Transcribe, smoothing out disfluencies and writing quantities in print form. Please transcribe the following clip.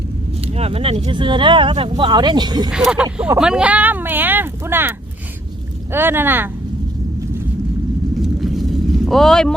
ยอดมันนั่นนี่ซื่อๆเด้อเขาแต่กูบ่เอาได้นี่ มันงามแหมพุ่นน่ะ เออนั่นน่ะ โอ้ย